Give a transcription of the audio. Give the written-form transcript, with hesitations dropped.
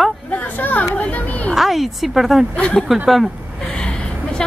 Me falta yo, me falta a mí. Ay, sí, perdón, disculpame. Me llamo